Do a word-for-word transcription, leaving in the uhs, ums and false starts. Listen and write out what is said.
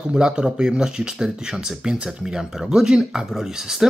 Akumulator o pojemności cztery tysiące pięćset miliamperogodzin, a w roli systemu